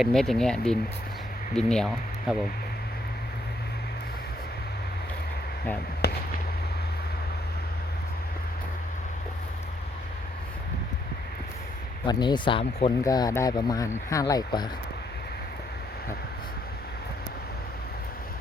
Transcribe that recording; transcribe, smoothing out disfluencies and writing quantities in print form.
เป็นเม็ดอย่างเงี้ยดินเหนียวครับผม ครับ วันนี้3คนก็ได้ประมาณ5 ไร่กว่า ครับ